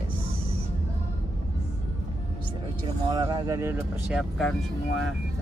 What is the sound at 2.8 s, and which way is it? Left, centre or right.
Speech, centre.